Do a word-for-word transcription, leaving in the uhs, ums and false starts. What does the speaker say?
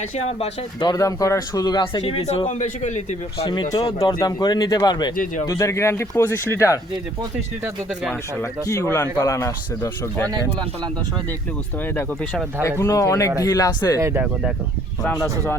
এসে আমার বাসায় দরদাম করার সুযোগ আছে কি কিছু? সীমিত কম বেশি করে নিতে পারবে দর্শক ভাই। সীমিত দরদাম করে নিতে পারবে। জি, জি, অবশ্যই। দুধের গ্যারান্টি পঁচিশ লিটার। জি জি পঁচিশ লিটার দুধের গ্যারান্টি। মাশাআল্লাহ, কি উলান পালান আসছে দর্শক দেখেন। অনেক উলান পালান দর্শক ভাই দেখলে বুঝতে পারে। দেখো পেশাবের ধার এখনো অনেক ঢিল আছে। এই দেখো দেখো চামড়া চোষা।